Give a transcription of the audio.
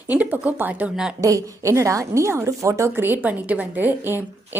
இந்த பக்கம் பார்த்தோம்னா, டேய் என்னடா நீ ஒரு ஃபோட்டோ கிரியேட் பண்ணிட்டு வந்து என்